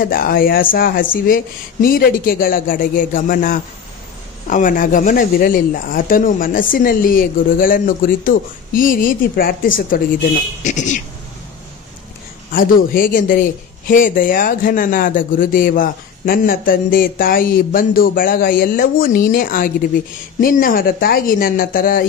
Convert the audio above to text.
ಆಯಾಸ, ಹಸಿವೆ, ನೀರಡಿಕೆಗಳ ಕಡೆಗೆ ಅವನ ಗಮನವಿರಲಿಲ್ಲ. ಆತನು ಮನಸ್ಸಿನಲ್ಲಿಯೇ ಗುರುಗಳನ್ನು ಕುರಿತು ಈ ರೀತಿ ಪ್ರಾರ್ಥಿಸತೊಡಗಿದನು. ಅದು ಹೇಗೆಂದರೆ, ಹೇ ದಯಾಘನನಾದ ಗುರುದೇವ, ನನ್ನ ತಂದೆ ತಾಯಿ ಬಂಧು ಬಳಗ ಎಲ್ಲವೂ ನೀನೇ ಆಗಿರುವಿ. ನಿನ್ನ ಹೊರತಾಗಿ ನನ್ನ.